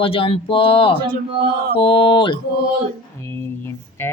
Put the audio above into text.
Jompo. Jompo. Khol. Khol. Ei, iyen te.